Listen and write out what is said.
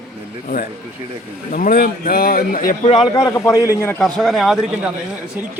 നെല്ല് കൃഷിയുടെയൊക്കെ. നമ്മൾ എപ്പോഴും ആൾക്കാരൊക്കെ പറയില്ല ഇങ്ങനെ കർഷകനെ ആദരിക്കേണ്ട. ശരിക്കും.